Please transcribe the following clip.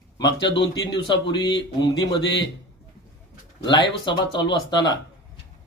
मागच्या 2-3 दिवसापूर्वी उमदीमध्ये लाईव्ह सभा चालू असताना.